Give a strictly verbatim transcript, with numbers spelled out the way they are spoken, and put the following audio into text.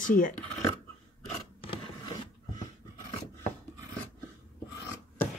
See it.